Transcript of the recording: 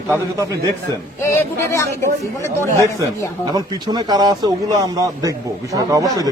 তাদেরকে তো আপনি দেখছেন। এগুলোরে আমি দেখছি, বলে দৌড়ে দেখছেন। এখন পিছনে কারা আছে ওগুলো আমরা দেখবো, বিষয়টা অবশ্যই।